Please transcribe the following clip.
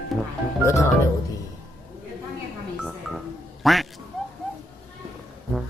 여탕 안에 어디? 여탕에 가면 있어요.